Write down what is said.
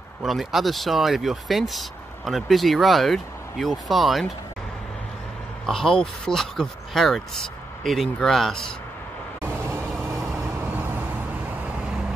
When on the other side of your fence, on a busy road, you'll find a whole flock of parrots eating grass.